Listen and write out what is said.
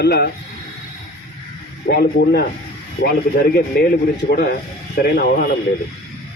వల్ల వాళ్ళకు జరిగే మేలు గురించి కూడా సరైన అవగాహన లేదు.